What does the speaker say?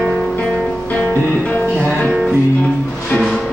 It can't be.